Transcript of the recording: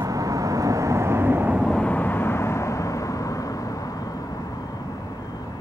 (no speech)